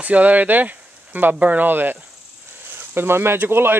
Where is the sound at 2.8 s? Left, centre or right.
Right.